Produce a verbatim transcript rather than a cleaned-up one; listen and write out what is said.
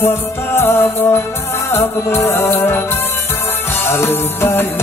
วันตามองหน้าก็เมื่อ ลืมได้.